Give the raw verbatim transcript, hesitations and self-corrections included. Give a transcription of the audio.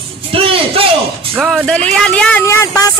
Three, go! Go, dali yan, yan, yan. Pass.